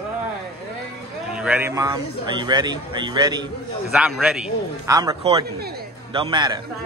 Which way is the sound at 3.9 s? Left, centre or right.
Centre.